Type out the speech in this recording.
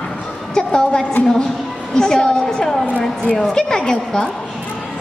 ちょっとおばちの衣装少々お待ちを。つけてあげようか。